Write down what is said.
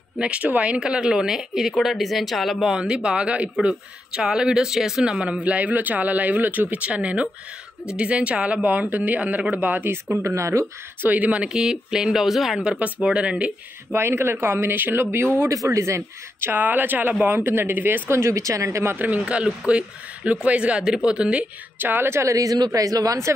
Next wine కలర్లోనే ఇది కూడా డిజైన్ చాలా బాగుంది. బాగా ఇప్పుడు చాలా వీడియోస్ చేస్తున్నాం మనం లైవ్లో, చాలా లైవ్లో చూపించాను నేను. డిజైన్ చాలా బాగుంటుంది, అందరు కూడా బాగా తీసుకుంటున్నారు. సో ఇది మనకి plain blouse, hand purpose border అండి. వైన్ కలర్ కాంబినేషన్లో బ్యూటిఫుల్ డిజైన్, చాలా చాలా బాగుంటుందండి. ఇది వేసుకొని చూపించానంటే మాత్రం ఇంకా లుక్ వైజ్గా అదిరిపోతుంది. చాలా చాలా రీజనబుల్ ప్రైస్లో 1.